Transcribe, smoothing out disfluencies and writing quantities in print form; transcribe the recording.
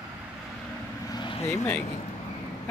Hey Maggie.